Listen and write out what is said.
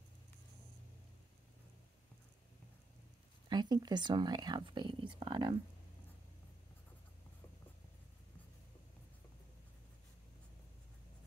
I think this one might have baby's bottom.